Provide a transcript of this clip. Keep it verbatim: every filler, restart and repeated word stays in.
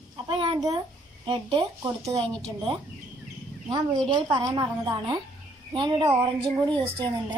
അപ്പോൾ ഞാനിത് റെഡ് കൊടുത്തു കഴിഞ്ഞിട്ടുണ്ട്. ഞാൻ വീഡിയോയിൽ പറയാൻ മറന്നതാണ്, ഞാനിവിടെ ഓറഞ്ചും കൂടി യൂസ് ചെയ്യുന്നുണ്ട്.